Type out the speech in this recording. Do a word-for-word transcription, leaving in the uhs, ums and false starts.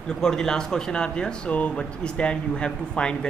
Look what the last question are there. So what is that? You have to find.